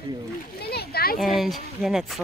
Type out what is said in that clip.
And then it's